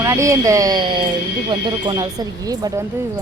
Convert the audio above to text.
முன்னாடியே இந்த இதுக்கு வந்திருக்கோம் நர்சரிக்கு. பட் வந்து இது.